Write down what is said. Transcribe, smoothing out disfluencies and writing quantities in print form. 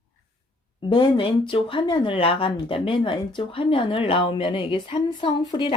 맨 왼쪽 화면을 나갑니다. 맨 왼쪽 화면을 나오면 이게 삼성 프리.